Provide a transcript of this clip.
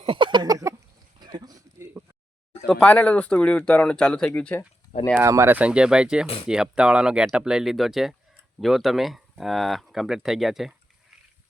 તો ફાઇનલ દોસ્તો, વિડીયો ઉતારવાનું ચાલુ થઈ ગયું છે અને આ અમારા સંજયભાઈ છે, જે હપ્તાવાળાનો ગેટઅપ લઈ લીધો છે. જો તમે, કમ્પ્લીટ થઈ ગયા છે.